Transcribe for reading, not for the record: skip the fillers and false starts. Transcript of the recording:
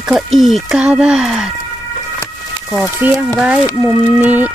ก็อีก 9 บาท ก่อเฟี้ยงไว้มุมนี้